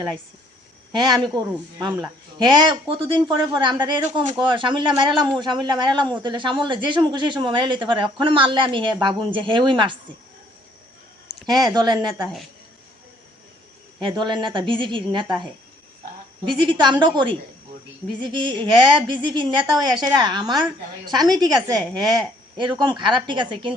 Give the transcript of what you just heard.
লাইছি। হ্যাঁ, আমি করুম মামলা। হ্যাঁ, কতদিন পরে পরে আমরা এরকম কর সামিল্লা মেরালামু, সামিল্লা মেরালামু, তাহলে সামলে যে সময় সেই সময় মেরে লইতে পারে। ওখানে মারলে আমি হ্যাঁ ভাবুন যে হ্যাঁ ওই মারছে। হ্যাঁ, দলের নেতা, হ্যাঁ হ্যাঁ দলের নেতা, বিজেপির নেতা। হ্যাঁ, বিজেপি তো আমরাও করি বিজেপি। হ্যাঁ, বিজেপির নেতা হয়ে সেরা আমার স্বামী ঠিক আছে, হ্যাঁ এরকম খারাপ ঠিক আছে, কিন্তু।